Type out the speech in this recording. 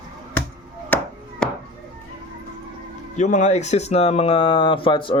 Yung mga excess na mga fats or